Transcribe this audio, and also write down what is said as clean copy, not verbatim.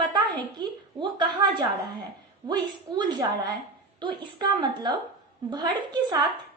पता है कि वो कहाँ जा रहा है, वो स्कूल जा रहा है, तो इसका मतलब वर्ब के साथ।